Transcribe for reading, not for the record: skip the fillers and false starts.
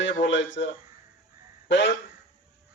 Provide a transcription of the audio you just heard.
बोलायचं, पण.